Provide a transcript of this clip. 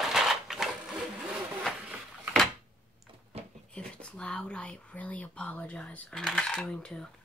If it's loud, I really apologize. I'm just going to.